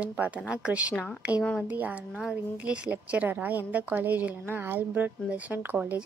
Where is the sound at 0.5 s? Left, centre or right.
Centre.